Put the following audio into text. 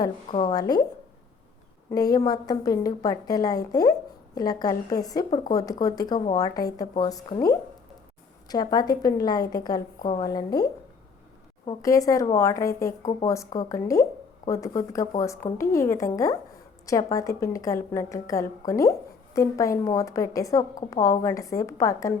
కలుపుకోవాలి. నెయ్యి మొత్తం పిండికి పట్టేలా అయితే ఇలా కలిపేసి ఇప్పుడు కొద్ది కొద్దిగా వాటర్ అయితే పోసుకుని చపాతీ పిండిలా అయితే కలుపుకోవాలండి. ఒకేసారి వాటర్ అయితే ఎక్కువ పోసుకోకండి, కొద్ది కొద్దిగా పోసుకుంటే ఈ విధంగా చపాతీ పిండి కలిపినట్లు కలుపుకొని దీనిపైన మూత పెట్టేసి ఒక్క పావు గంట సేపు పక్కన.